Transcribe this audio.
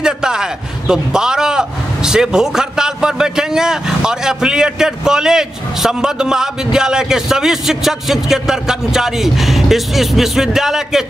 देता है तो 12 से भूख हड़ताल पर बैठेंगे और एफिलिएटेड कॉलेज संबद्ध महाविद्यालय के सभी शिक्षक शिक्षकेतर कर्मचारी इस विश्वविद्यालय के।